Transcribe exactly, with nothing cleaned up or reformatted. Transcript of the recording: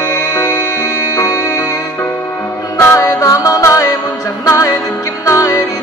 나의 단어, 나의 문장, 나의 느낌, 나의.